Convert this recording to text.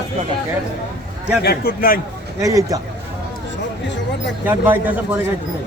ক্যাটকুট নাই। এইটা cat bike আছে, পরে গাড়ি।